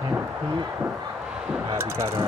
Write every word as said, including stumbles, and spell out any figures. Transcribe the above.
Pool. Uh, we got a